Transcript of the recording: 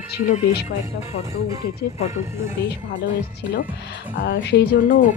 ছিল, বেশ কয়েকটা ফটো উঠেছে, ফটোগুলো বেশ ভালো এসেছিলো। সেই জন্য।